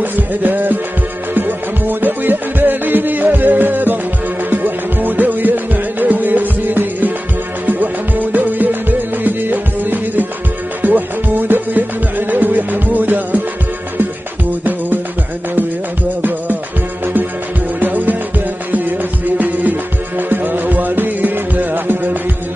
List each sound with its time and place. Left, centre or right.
0.0 s music: right
16.2 s music: right